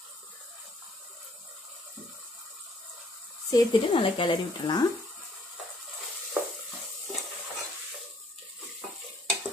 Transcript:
சேர்த்துட்டு நல்லா கிளறி விட்டுடலாம்.